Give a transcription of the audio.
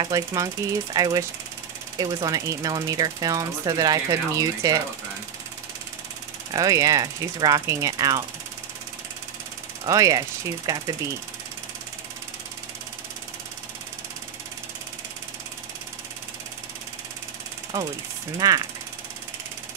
Like monkeys. I wish it was on an 8mm film so that I could mute it. Oh yeah, she's rocking it out. Oh yeah, she's got the beat. Holy smack.